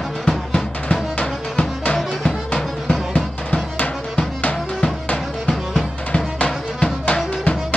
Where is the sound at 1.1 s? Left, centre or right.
Left.